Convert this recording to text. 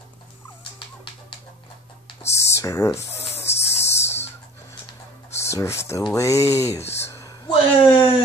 Surf the waves. Whoa!